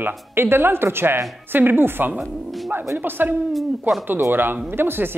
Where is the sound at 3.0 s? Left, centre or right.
Right.